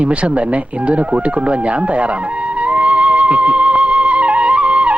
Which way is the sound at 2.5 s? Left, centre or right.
Right.